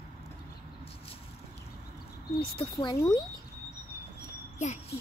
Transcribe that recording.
Mr. Friendly? Yeah, he